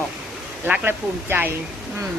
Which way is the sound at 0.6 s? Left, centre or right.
Right.